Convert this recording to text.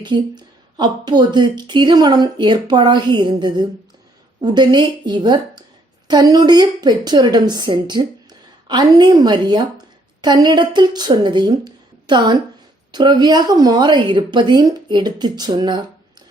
அப்போது திருமணம் ஏற்பாடாகி இருந்தது. உடனே இவர் தன்னுடைய பெற்றோரிடம் சென்று அன்னை மரியா தன்னிடத்தில் சொன்னதையும் தான் துறவியாக மாற இருப்பதையும் எடுத்துச் சொன்னார்.